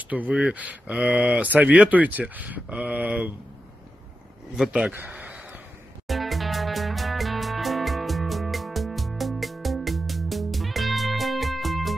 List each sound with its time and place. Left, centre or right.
0.3 s speech: centre
0.6 s speech: right
4.6 s speech: centre
4.9 s a sound: right
6.0 s music: centre